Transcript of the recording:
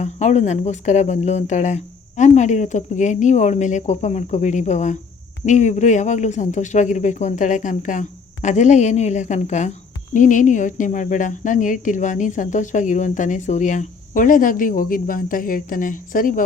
ಅವಳು ನನಗೋಸ್ಕರ ಬಂದ್ಲು ಅಂತಾಳೆ. ನಾನು ಮಾಡಿರೋ ತಪ್ಪಿಗೆ ನೀವು ಅವಳ ಮೇಲೆ ಕೋಪ ಮಾಡ್ಕೋಬೇಡಿ ಬಾವ, ನೀವಿಬ್ಬರು ಯಾವಾಗಲೂ ಸಂತೋಷವಾಗಿರಬೇಕು ಅಂತಾಳೆ ಕನಕ. ಅದೆಲ್ಲ ಏನೂ ಇಲ್ಲ ಕನಕ, ನೀನೇನು ಯೋಚನೆ ಮಾಡಬೇಡ, ನಾನು ಹೇಳ್ತಿಲ್ವಾ, ನೀನು ಸಂತೋಷವಾಗಿರು ಅಂತಾನೆ ಸೂರ್ಯ. ಒಳ್ಳೇದಾಗಲಿ ಹೋಗಿದ್ಬಾ ಅಂತ ಹೇಳ್ತಾನೆ. ಸರಿ ಬಾವ.